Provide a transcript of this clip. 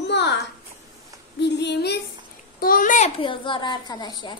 Bildiğimiz dolma yapıyorlar arkadaşlar.